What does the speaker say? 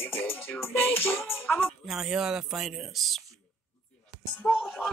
Now here are the fighters.